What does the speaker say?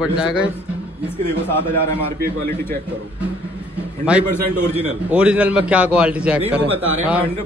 पड़ जाएगा। इसकी देखो 7000 MRP, quality check करो, 100% ओरिजिनल। ओरिजिनल में क्या क्वालिटी चेक करें? बता रहे हैं।